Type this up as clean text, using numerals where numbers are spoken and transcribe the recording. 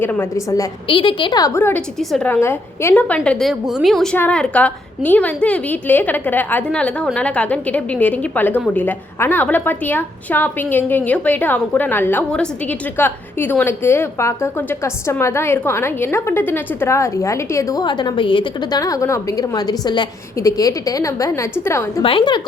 மாதிரி சொல்ல, இதை கேட்டு அபூர்வாவோட சித்தி சொல்கிறாங்க, என்ன பண்ணுறது, பூமி உஷாராக இருக்கா, நீ வந்து வீட்டிலேயே கிடக்கிற, அதனால தான் உன்னால் ககன் கிட்ட இப்படி நெருங்கி பழக முடியல. ஆனால் அவளை பார்த்தியா, ஷாப்பிங் எங்கெங்கேயோ போயிட்டு அவன் கூட நல்லா ஊரை சுற்றிக்கிட்டு இருக்கா. இது உனக்கு பார்க்க கொஞ்சம் கஷ்டமாக தான் இருக்கும். ஆனால் என்ன பண்ணுறது நட்சத்திரா, ரியாலிட்டி எதுவோ அதை நம்ம ஏற்றுக்கிட்டு தானே ஆகணும் அப்படிங்கிற மாதிரி சொல்ல, இதை கேட்டுட்டு நம்ம நட்சத்திரா வந்து பயங்கர